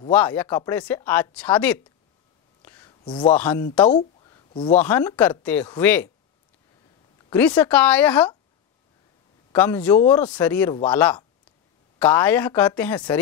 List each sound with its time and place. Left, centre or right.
0.1 s speech: centre
2.6 s whispering: centre
3.3 s speech: centre
3.9 s a sound: centre
4.7 s speech: centre
7.2 s speech: centre
9.5 s speech: centre